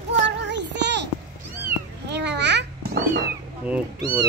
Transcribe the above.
বড় হইছে। হে বাবা, একটু বড়।